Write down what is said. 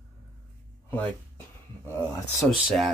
Like, it's so sad.